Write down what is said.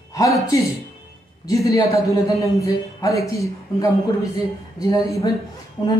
हर चीज़ जीत लिया था दुर्योधन ने उनसे, हर एक चीज़ उनका मुकुट भी से जीता। इवन उन्होंने।